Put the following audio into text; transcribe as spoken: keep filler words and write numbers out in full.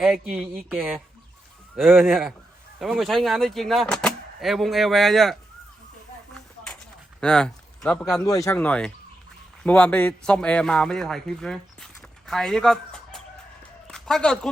แอร์กีอีแก เออเนี่ยแต่มันก็ใช้งานได้จริงนะ แอร์วงแอร์แวร์เนี่ย นะรับประกันด้วยช่างหน่อย เมื่อวานไปซ่อมแอร์มาไม่ได้ถ่ายคลิปใช่ไหม ไข่นี่ก็ ถ้าเกิดคุณ